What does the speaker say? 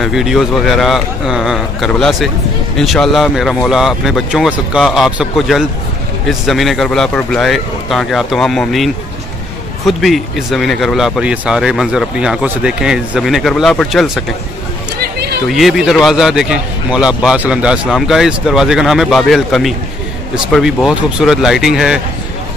Videos वगैरह Karbala से। इंशाअल्लाह मेरा मौला अपने बच्चों का सदका आप सबको जल्द इस ज़मीन करबला पर बुलाए, ताकि आप तमाम मोमिनीन ख़ुद भी इस ज़मीन करबला पर ये सारे मंज़र अपनी आंखों से देखें, इस ज़मीन करबला पर चल सकें। तो ये भी दरवाज़ा देखें मौला अब्बास अलैहिस्सलाम का, इस दरवाज़े का नाम है बाब अलकमी। इस पर भी बहुत खूबसूरत लाइटिंग है।